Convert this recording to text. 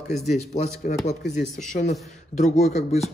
Здесь, пластиковая накладка здесь, совершенно другой как бы исход.